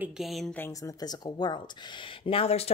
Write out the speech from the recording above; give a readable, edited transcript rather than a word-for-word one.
To gain things in the physical world. Now they're starting